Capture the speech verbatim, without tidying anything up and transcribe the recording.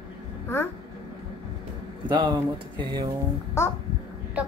어? 그 다음 어떻게 해요? 어?